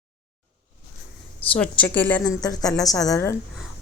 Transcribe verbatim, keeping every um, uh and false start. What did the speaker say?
स्वच्छ केल्यानंतर त्याला साधारण.